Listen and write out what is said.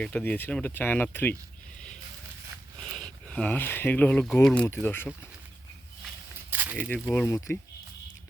একটা দিয়েছিলাম, এটা চায়না 3। আর এগুলো হলো গৌরমতি দর্শক, এই যে গৌরমতি।